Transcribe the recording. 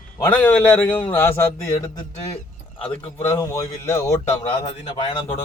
வணக்கம் எல்லாருக்கும். ராசாத்தி எடுத்துட்டு அதுக்கு பிறகு ஓய்வில்லை ஓட்டம். ராசாத்தின பயணம்.